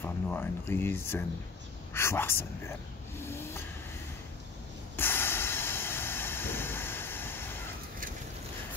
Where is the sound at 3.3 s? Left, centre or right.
Centre.